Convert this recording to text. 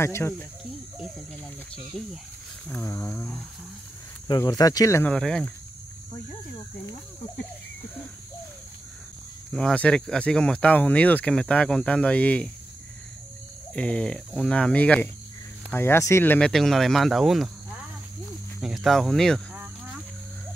El dueño de aquí es el de la lechería. Ah. Pero cortar chiles no lo regaña. Pues yo digo que no. No va a ser así como Estados Unidos, que me estaba contando ahí una amiga que allá sí le meten una demanda a uno. Ah, sí. En Estados Unidos. Ajá.